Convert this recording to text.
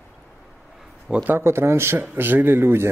Вот так вот раньше жили люди.